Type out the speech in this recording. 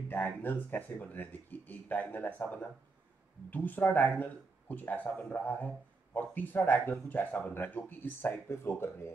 Diagonals कैसे बन रहे हैं, देखिए एक डायगोनल ऐसा बना, दूसरा डायगोनल कुछ ऐसा बन रहा है और तीसरा डायगोनल कुछ ऐसा बन रहा है जो कि इस साइड पे फ्लो कर रहे हैं।